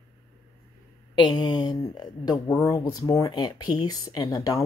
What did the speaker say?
And the world was more at peace and the dollar